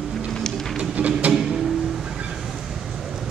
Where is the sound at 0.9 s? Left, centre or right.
Right.